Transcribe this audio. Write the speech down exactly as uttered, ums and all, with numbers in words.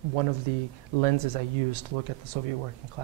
One of the lenses I use to look at the Soviet working class.